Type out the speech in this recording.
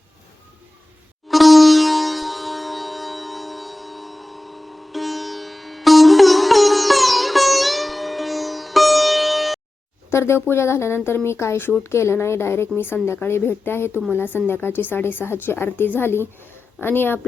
तर देवपूजा झाल्यानंतर मी काय शूट केलं नाही, डायरेक्ट मी संध्याकाळी भेटते आहे तुम्हाला. संध्याकाळची 6:30ची आरती झाली आणि आपल्या.